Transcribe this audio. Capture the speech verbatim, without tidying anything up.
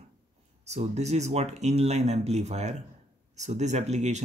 So this is what inline amplifier. So this application.